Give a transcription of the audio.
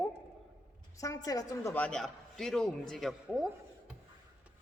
상체가 좀 더 많이 앞뒤로 움직였고.